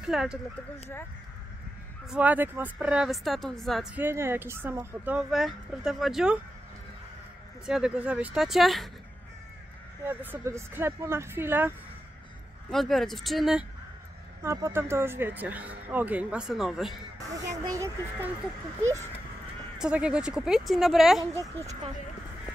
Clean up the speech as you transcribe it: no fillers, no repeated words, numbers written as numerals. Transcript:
Ale to dlatego, że Władek ma sprawy z tatą do załatwienia, jakieś samochodowe, prawda, Władziu? Więc jadę go zawieźć tacie. Jadę sobie do sklepu na chwilę. Odbiorę dziewczyny. No a potem to już wiecie, ogień basenowy. Bo jak będzie kiczka, to kupisz? Co takiego ci kupić? Dzień dobry. Będzie kiczka.